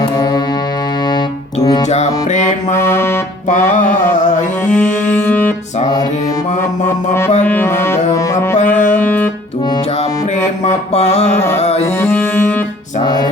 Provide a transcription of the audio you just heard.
तुझ्या प्रेमा पायी सारे म म म प म ग म प, तुझ्या प्रेमा पायी सारे.